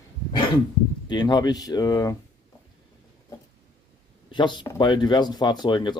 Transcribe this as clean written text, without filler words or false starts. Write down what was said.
Den habe ich, ich habe es bei diversen Fahrzeugen jetzt